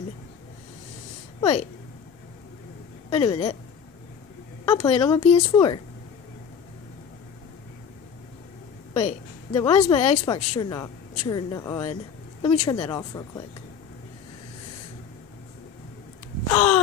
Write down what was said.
Wait. Wait a minute. I'm playing on my PS4. Wait, then why is my Xbox turned on? Let me turn that off real quick. Oh,